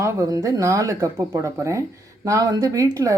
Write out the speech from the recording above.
மாவு வந்து 4 கப்பு போட போகிறேன். நான் வந்து வீட்டில்